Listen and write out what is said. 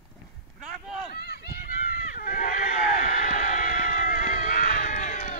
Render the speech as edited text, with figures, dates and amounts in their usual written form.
Brawo!